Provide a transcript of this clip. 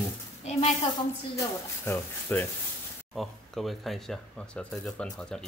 哎，麦克风吃肉了。哦，对，哦，各位看一下啊，小菜就分好像。